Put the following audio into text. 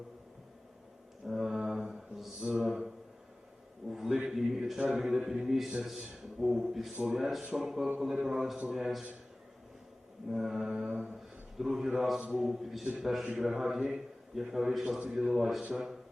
В липні, червень-липень місяць був під Слов'янськом, коли брали Слов'янськ. Другий раз був у 51-й бригаді, яка вийшла з-під Іловайська.